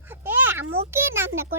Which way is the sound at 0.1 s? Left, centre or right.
Right.